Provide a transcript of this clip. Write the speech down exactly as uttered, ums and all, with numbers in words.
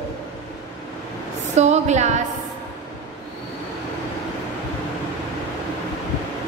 સો glass.